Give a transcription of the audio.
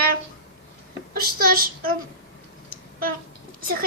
Ну что ж,